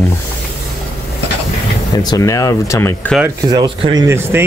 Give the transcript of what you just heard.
And so now every time I cut, because I was cutting this thing.